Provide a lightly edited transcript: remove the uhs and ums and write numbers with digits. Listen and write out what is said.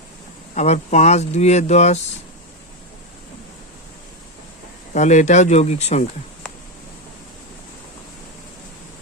আবার 5 দুয়ে 10, তাহলে এটাও যৌগিক সংখ্যা।